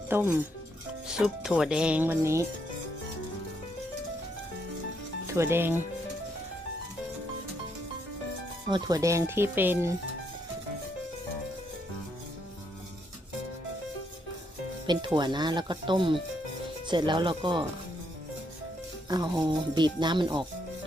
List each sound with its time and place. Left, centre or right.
0.1 s speech: centre
5.2 s speech: centre
8.7 s speech: centre
14.8 s speech: centre
19.0 s speech: centre